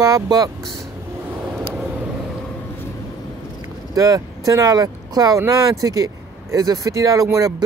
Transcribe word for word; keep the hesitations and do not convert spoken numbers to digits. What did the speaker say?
Five bucks. The ten dollar Cloud nine ticket is a fifty dollar winner.